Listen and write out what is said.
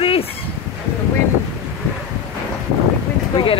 This? The wind. We get.